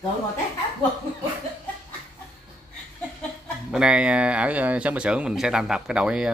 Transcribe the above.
Bữa nay ở xóm Ba Xưởng mình sẽ thành tập cái đội.